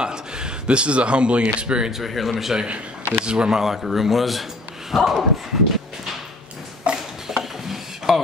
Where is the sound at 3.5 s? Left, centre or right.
Centre.